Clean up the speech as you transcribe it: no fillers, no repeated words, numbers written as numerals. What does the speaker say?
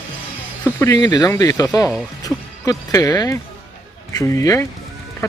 스프링이 내장되어 있어서 축 끝에 주위에